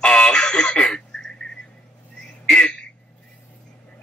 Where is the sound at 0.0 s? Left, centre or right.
Left.